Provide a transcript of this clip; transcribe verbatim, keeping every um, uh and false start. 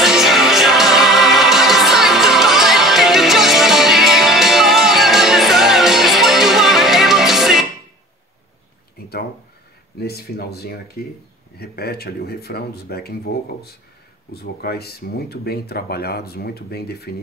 Sanctified in your judgment of me. All that I deserve is what you weren't able to see. Então, nesse finalzinho aqui, repete ali o refrão dos backing vocals, os vocais muito bem trabalhados, muito bem definidos.